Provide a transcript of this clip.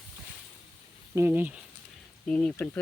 นี่นี่ นี่นี่เพื่อน